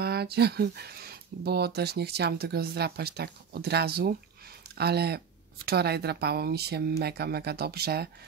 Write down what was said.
Bo też nie chciałam tego zdrapać tak od razu, ale wczoraj drapało mi się mega, mega dobrze.